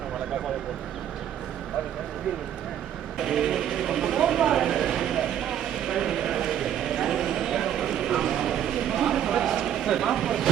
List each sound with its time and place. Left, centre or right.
3.2 s vehicle: centre
7.9 s clip-clop: centre
8.4 s a sound: centre
9.8 s vehicle: centre